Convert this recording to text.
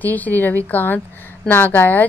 Shri Ravikant Nagayach.